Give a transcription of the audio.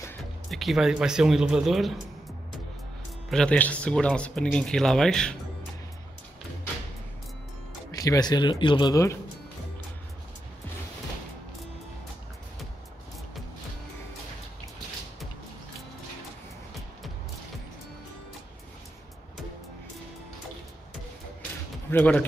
Aqui vai ser um elevador. Para já ter esta segurança para ninguém cair lá abaixo. Aqui vai ser elevador. Vamos agora aqui.